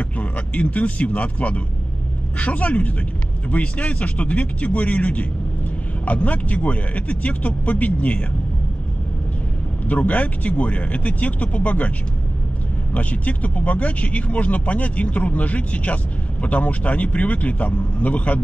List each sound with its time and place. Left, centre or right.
0.2 s speech: left
9.8 s speech: left
12.9 s speech: left